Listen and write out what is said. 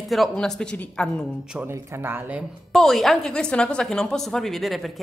Metterò una specie di annuncio nel canale. Poi anche questa è una cosa che non posso farvi vedere perché